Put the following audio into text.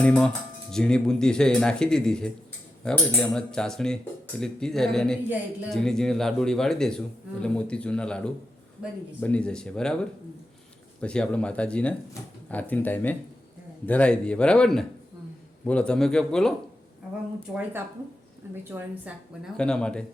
ચાસણીમાં ઝીણી બુંદી છે એ નાખી દીધી છે, બરાબર? એટલે હમણાં ચાસણી પેલી પી જાય એટલે એની પી જાય એટલે ઝીણી ઝીણી લાડુડી વાળી દઈશું એટલે મોતીચૂરના લાડુ બની જશે. બની જશે, બરાબર? પછી આપણે માતાજીને આરતીના ટાઈમે ધરાવી દઈએ, બરાબર ને? બોલો, તમે કંઈક બોલો. હવે હું ચોળી કાપું અને ચોળીનું શાક બનાવું. કોના માટે?